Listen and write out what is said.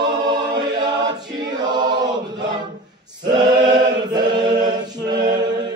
Ja ci oddam serdeczne.